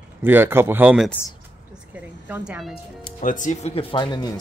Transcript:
We got a couple helmets. Just kidding. Don't damage it. Let's see if we could find any.